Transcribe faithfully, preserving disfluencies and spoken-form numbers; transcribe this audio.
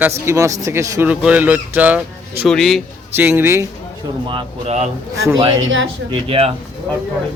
কাসকি মাছ থেকে শুরু করে লইট্টা, ছুরি, চিংড়ি, সুরমা, কোরাল, সুরমা। বাইম, টেটিয়া।